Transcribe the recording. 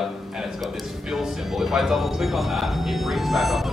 and it's got this fill symbol. If I double click on that, it brings back up the